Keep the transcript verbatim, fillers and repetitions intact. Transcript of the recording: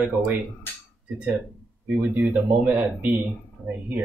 Vertical weight to tip, we would do the moment at B right here.